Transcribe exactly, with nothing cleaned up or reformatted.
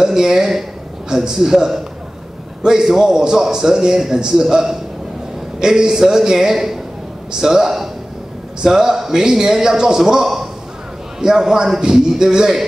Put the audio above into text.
年很适合。为什么我说蛇年很适合？因为蛇年，蛇，蛇每一年要做什么？要换皮，对不对？